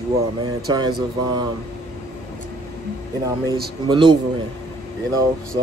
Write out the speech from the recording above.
You are, man, in terms of, you know what I mean, maneuvering, you know. So.